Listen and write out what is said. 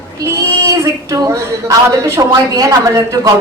Please একটু আমাদেরকে সময় দিয়ে আমরা একটু গল্প।